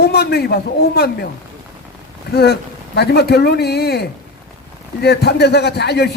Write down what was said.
5만 명이 봤어. 5만 명. 그래서 마지막 결론이 이제 탄대사가 잘 열심히.